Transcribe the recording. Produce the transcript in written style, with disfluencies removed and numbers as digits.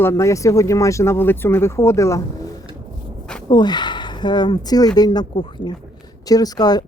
Ладно, я сьогодні майже на вулицю не виходила. Ой, цілий день на кухні. Через